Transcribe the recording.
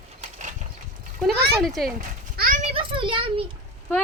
कुणी बसवली चेन? आम्ही बसवली आम्ही. होय.